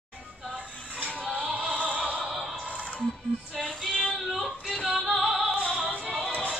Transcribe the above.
Esta vida, sé bien lo que he ganado.